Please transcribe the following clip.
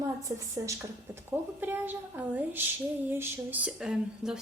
Це все шкарпеткова пряжа, але ще є щось зовсім.